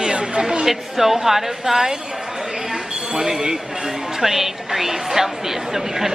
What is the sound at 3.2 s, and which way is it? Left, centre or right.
A woman's voice, centre.